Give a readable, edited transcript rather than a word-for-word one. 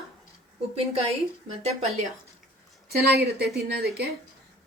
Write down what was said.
ಉಪ್ಪಿನಕಾಯಿ ಮತ್ತು ಪಲ್ಯ ಚೆನ್ನಾಗಿರುತ್ತೆ ತಿನ್ನೋದಕ್ಕೆ.